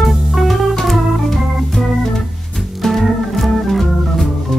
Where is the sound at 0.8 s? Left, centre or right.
Centre.